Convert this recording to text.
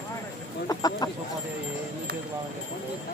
ఎందుకు చేతులు?